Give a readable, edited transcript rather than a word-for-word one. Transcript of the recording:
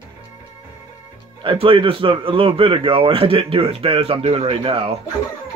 I played this a little bit ago, and I didn't do as bad as I'm doing right now.